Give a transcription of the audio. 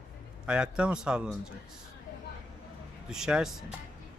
Ayakta mı sallanacaksın? Düşersin.